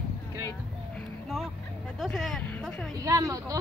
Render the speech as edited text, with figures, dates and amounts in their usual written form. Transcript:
Crédito. No, es 12, 12, 25. Digamos,